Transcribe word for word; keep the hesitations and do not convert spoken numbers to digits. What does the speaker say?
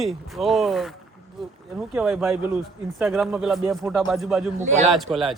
ઓ શું કહેવાય ભાઈ, પેલું ઇન્સ્ટાગ્રામમાં પેલા બે ફોટા બાજુ બાજુ મૂકવા. Collage, collage.